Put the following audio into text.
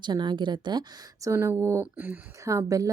ಚೆನ್ನಾಗಿರುತ್ತೆ. ಸೊ ನಾವು ಬೆಲ್ಲ.